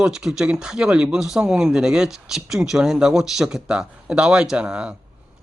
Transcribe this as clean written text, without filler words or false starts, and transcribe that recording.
직격적인 타격을 입은 소상공인들에게 집중 지원한다고 지적했다. 나와 있잖아.